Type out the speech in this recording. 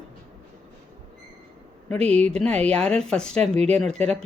ನೋಡಿ, ಇದನ್ನು ಯಾರ್ಯಾರು first time video ನೋಡ್ತಾರ.